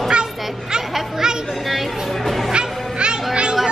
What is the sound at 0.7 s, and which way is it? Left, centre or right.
Speech, centre.